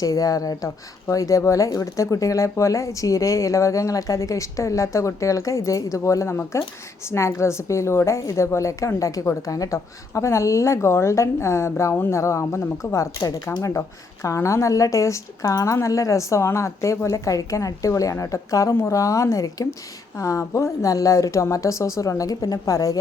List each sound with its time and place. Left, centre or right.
0.0 s speech: left
13.1 s speech: left
13.6 s speech: left